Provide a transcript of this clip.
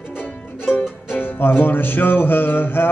I want to show her how.